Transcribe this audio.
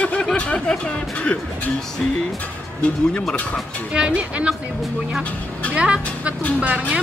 Juicy, bumbunya meresap sih. Ya ini enak sih bumbunya. Dia ketumbarnya.